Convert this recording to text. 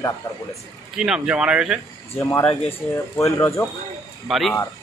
Doctor বলেছে। কি নাম যে মারা গেছে? যে মারা গেছে কোয়েল রজক। বাড়ি? আর।